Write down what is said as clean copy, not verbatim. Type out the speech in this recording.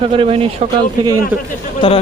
রক্ষাকারী বাহিনী সকাল থেকে কিন্তু তারা।